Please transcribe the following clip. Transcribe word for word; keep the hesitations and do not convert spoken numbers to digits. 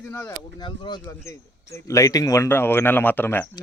ఒక నెల రోజులు అంతే ఇది. లైటింగ్ వన్ ఒక నెల మాత్రమే.